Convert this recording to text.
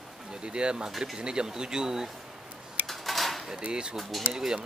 Jadi dia maghrib di sini jam 7. Jadi subuhnya juga jam.